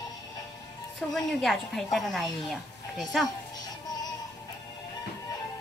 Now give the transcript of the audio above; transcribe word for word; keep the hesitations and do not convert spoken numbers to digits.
소근육이 아주 발달한 아이예요. 그래서.